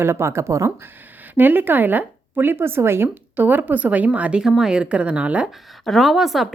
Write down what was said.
பார்க்க போகிறோம். நெல்லிக்காயில் புளிப்பு சுவையும் துவர்ப்பு சுவையும் அதிகமாக இருக்கிறதுனால ராவாக சாப்பிட்டா.